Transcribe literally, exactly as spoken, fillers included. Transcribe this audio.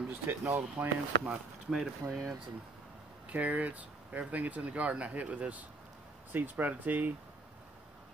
I'm just hitting all the plants, my tomato plants and carrots, everything that's in the garden I hit with this seed sprouted tea.